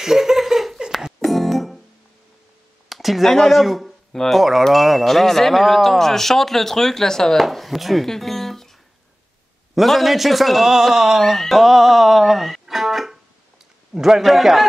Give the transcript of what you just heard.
Till There Was You. Ouais. Oh là là là là là Je les ai, mais le temps que je chante le truc, là, ça va. Mother Nature's Son. Oh. Oh. Drive My Car.